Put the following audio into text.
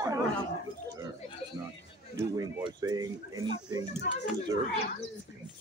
Concern is not doing or saying anything deserving of concern.